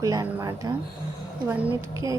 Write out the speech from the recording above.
అనమాట. ఇవన్నిటికీ.